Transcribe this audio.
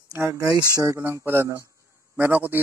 Guys, share ko lang pala, no. Meron ako dito.